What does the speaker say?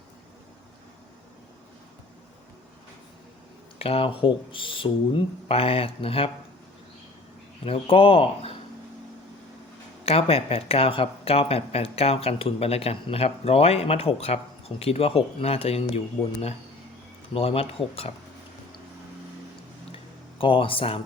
9608 นะครับ แล้วก็ 9889 ครับ 9889 กันทุนไปแล้วกันนะครับ100มัด6ครับ ผมคิดว่า 6 น่าจะยังอยู่บนนะ100มัด6ครับ ก็3